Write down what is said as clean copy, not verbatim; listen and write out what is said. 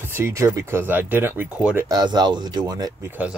Procedure because I didn't record it as I was doing it because